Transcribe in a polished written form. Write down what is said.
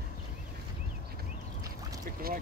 Pick the right.